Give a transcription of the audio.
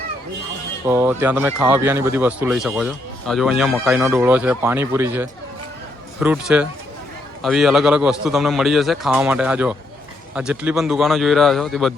તો ત્યાં તમે ખાવા પીવાની બધી વસ્તુ લઈ શકો છો. આ જો, અહીંયા મકાઈનો ડોળો છે, પાણીપુરી છે, ફ્રૂટ છે, આવી અલગ અલગ વસ્તુ તમને મળી જશે ખાવા માટે. આ જો, આ જેટલી પણ દુકાનો જોઈ રહ્યા છો તે બધી.